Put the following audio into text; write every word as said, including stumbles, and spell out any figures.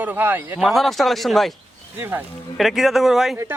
ভাই, মাথা নষ্ট কালেকশন ভাই। জি ভাই। এটা কি জাতের গরু ভাই? এটা।